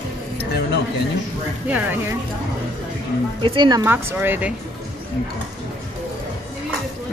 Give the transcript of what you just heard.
I don't know, can you? Yeah, right here. It's in the max already. Okay.